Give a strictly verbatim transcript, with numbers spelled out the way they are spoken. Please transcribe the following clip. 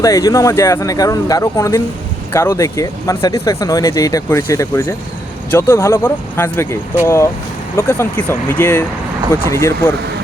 এই জন্য আমার যায় আসে না, কারণ কারো কোনোদিন কারো দেখে মানে স্যাটিসফ্যাকশন হয় না যে এটা করেছে, এটা করেছে। যতই ভালো করো, হাসবে কে? তো লোকের সঙ্গে কী সঙ্গ, নিজে করছি নিজের উপর।